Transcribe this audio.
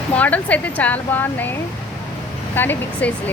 Models అయితే చాలా బాగున్నాయి, కానీ బిగ్ సైజ్.